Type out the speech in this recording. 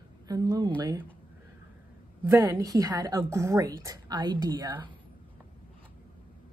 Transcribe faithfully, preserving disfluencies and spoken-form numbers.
And lonely. Then he had a great idea.